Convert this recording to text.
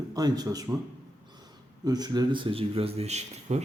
Aynı çalışma. Ölçülerde sadece biraz değişiklik var.